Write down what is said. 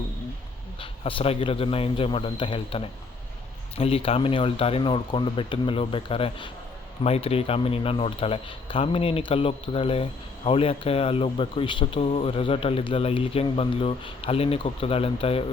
ಹಸ್ರಾಗಿರೋದನ್ನು enjoy ಮಾಡು ಅಂತ ಹೇಳ್ತಾನೆ. ಅಲ್ಲಿ ಕಾಮಿನಿ ಅವಳ ದಾರಿನ ಹುಡ್ಕೊಂಡು ಬೆಟ್ಟದ ಮೇಲೆ ಹೋಗ್ಬೇಕಾದ್ರೆ ಮೈತ್ರಿ ಕಾಮಿನಿನ ನೋಡ್ತಾಳೆ. ಕಾಮಿನಿ ಏನಕ್ಕೆ ಅಲ್ಲಿ ಹೋಗ್ತಿದ್ದಾಳೆ, ಅವಳು ಯಾಕೆ ಅಲ್ಲಿ ಹೋಗ್ಬೇಕು, ಇಷ್ಟೊತ್ತು ರೆಸಾರ್ಟಲ್ಲಿ ಇದ್ಲಲ್ಲ ಇಲ್ಲಿಗೆ ಹೆಂಗೆ ಬಂದಳು, ಅಲ್ಲೇನಕ್ಕೆ ಹೋಗ್ತಿದ್ದಾಳೆ ಅಂತ.